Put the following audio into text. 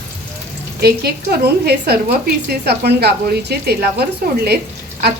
एक एक करून हे सर्व पीसेस आपण गाबोळीचे तेलावर सोडलेत. आता.